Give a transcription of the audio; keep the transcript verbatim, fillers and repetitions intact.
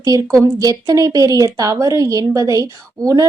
எத்தனை பெரிய தவறு என்பதை உணர்.